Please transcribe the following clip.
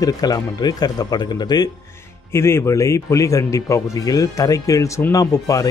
இருக்கலாம் என்று கருதப்படுகின்றது. இதேவேளை பொலிகண்டி பகுதியில் தரைக்கீழ் சுண்ணாம்பு பாறை